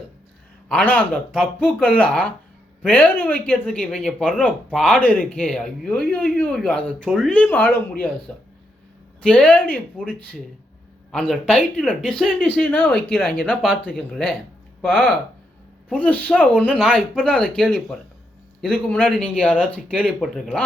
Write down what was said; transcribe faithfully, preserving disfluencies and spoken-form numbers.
ஆனால் அந்த தப்புக்கெல்லாம் பேர் வைக்கிறதுக்கு இவங்க படுற பாடு இருக்கே, ஐயோ ஐயோ ஐயோ, அதை சொல்லி மாள முடியாது சார். தேடி பிடிச்சி அந்த டைட்டிலை டிசைன் டிசைனாக வைக்கிறாங்கன்னா பார்த்துக்கங்களேன். இப்போ புதுசாக ஒன்று நான் இப்போ தான் அதை கேள்விப்படுறேன். இதுக்கு முன்னாடி நீங்கள் யாராச்சும் கேள்விப்பட்டிருக்கலாம்.